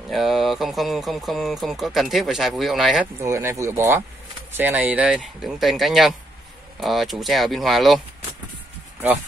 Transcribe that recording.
Không có cần thiết phải xài phù hiệu này hết, phù hiệu này phù hiệu bỏ. Xe này đây đứng tên cá nhân, chủ xe ở Biên Hòa luôn. Rồi.